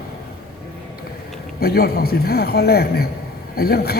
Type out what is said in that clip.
ประโยชน์ของศีลห้าข้อแรกเนี่ยไอ้เรื่องฆ่า